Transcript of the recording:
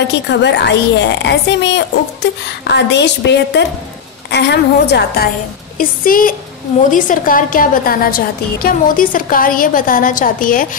की खबर आई है। ऐसे में उक्त आदेश बेहतर अहम हो जाता है। इससे मोदी सरकार क्या बताना चाहती है? क्या मोदी सरकार ये बताना चाहती है?